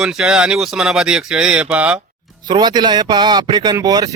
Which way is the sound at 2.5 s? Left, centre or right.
Right.